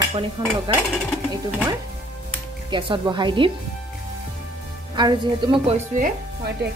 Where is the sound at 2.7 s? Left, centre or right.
Centre.